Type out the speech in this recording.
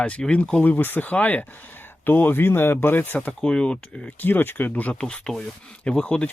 Він коли висихає, то він береться такою от кірочкою дуже товстою. І виходить.